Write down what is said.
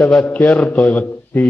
Ystävät kertoivat.